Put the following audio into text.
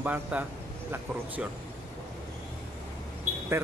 Combata la corrupción.